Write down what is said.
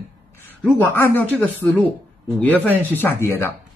如果按照这个思路，5月份是下跌的。